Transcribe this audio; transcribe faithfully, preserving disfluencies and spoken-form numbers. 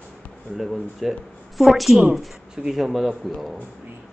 열네 번째. Fourteenth. 쓰기 시험 맞았고요. 네.